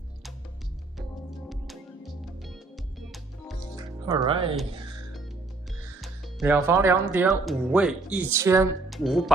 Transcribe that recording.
All right，两房2.5卫，1500。